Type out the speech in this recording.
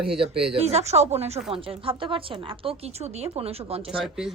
হিজাব পেয়ে যাবেন। হিজাব সহ 1550, ভাবতে পারছেন এত কিছু দিয়ে 1550। 6 পিস।